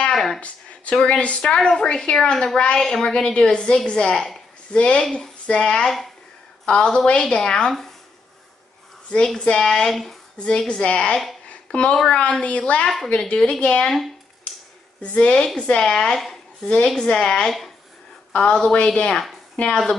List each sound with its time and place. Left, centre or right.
0.1 s speech: centre
0.9 s a woman's voice: left
9.4 s a woman's voice: centre
10.3 s a woman's voice: centre
11.4 s a sound: left
12.1 s a woman's voice: left
12.8 s a woman's voice: centre; by 13.9 s left
15.0 s a woman's voice: left
15.3 s a woman's voice: centre